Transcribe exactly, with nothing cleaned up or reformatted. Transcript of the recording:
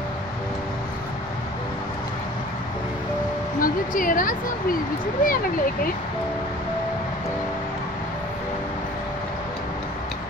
माझा चेहरा असं वि- विचित्र यायला लागलाय काय?